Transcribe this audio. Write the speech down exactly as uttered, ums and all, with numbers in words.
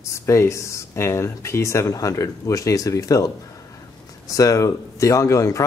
Space in P seven hundred, which needs to be filled. So the ongoing